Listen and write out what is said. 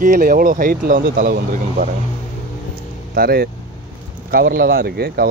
கீழே எவ்வளோ ஹைட்டில் வந்து தலை வந்திருக்குன்னு பாருங்கள். தரை கவரில் தான் இருக்குது.